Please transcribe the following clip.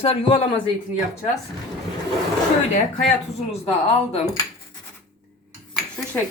Yuvalama zeytini yapacağız. Şöyle kaya tuzumuzu da aldım. Şu şekilde.